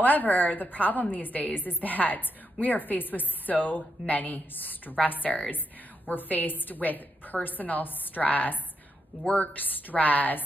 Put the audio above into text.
However, the problem these days is that we are faced with so many stressors. We're faced with personal stress, work stress.